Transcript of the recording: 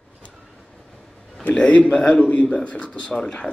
الأئمة قالوا إيه بقى في اختصار الحديث؟